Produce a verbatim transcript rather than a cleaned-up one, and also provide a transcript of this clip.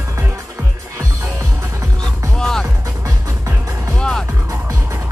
Go on. Go on.